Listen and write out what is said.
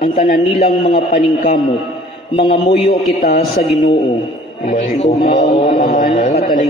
Ang tanan nilang mga paningkamot. Mangamuyo kita sa Ginoo. Mahigugmaong Amahan, pataling.